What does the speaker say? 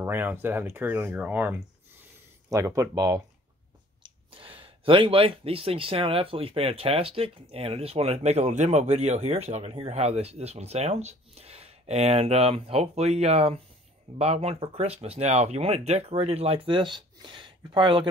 Around instead of having to carry it on your arm like a football. So anyway, these things sound absolutely fantastic, and I just want to make a little demo video here so y'all can hear how this one sounds. And hopefully buy one for Christmas. Now, if you want it decorated like this, you're probably looking